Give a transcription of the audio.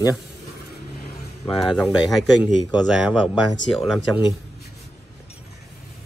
Nhé. Và dòng đẩy hai kênh thì có giá vào 3.500.000.